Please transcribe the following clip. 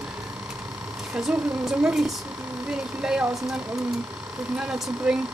Ich versuche so möglichst wenig Layer auseinander, um durcheinander zu bringen.